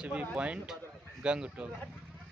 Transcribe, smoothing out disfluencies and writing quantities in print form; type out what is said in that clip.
Point Gangtok.